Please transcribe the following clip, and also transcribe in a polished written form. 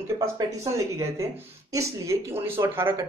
उनके पास पिटीशन लेके गए थे, इसलिए कि 1918 का।